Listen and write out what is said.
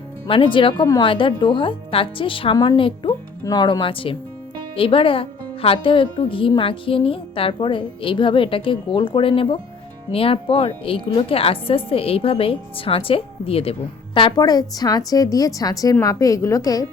মানে যেরকম ময়দার ডো হয় তার চেয়ে সামান্য একটু নরম আছে। এইবারে হাতেও একটু ঘি মাখিয়ে নিয়ে তারপরে এইভাবে এটাকে গোল করে নেব। নেওয়ার পর এইগুলোকে আস্তে আস্তে এইভাবে ছাঁচে দিয়ে দেব। তারপরে ছাঁচে দিয়ে ছাঁচের মাপে এগুলোকে